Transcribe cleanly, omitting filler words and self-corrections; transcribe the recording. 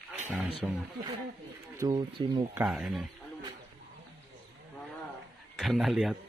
Langsung cuci muka ini. Karena lihat.